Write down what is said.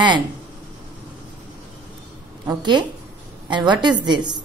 Hen. Okay. And what is this?